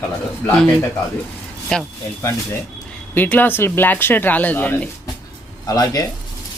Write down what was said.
Colour, black అయితే కాదు, elephant grey. వీటిలో అసలు బ్లాక్ షేడ్ రాలేదులేండి. అలాగే.